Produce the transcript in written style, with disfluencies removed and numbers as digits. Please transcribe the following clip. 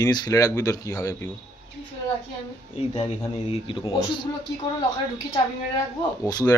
জিনিস ফেলে রাখবি তোর কি হবে পিউ? কি ফেলে রাখি আমি? এই দেখ এখানে এদিকে কিরকম অবস্থা। ওষুধগুলো কি করো, লকারে ঢুকিয়ে চাবি মেরে রাখবো? ওষুধের।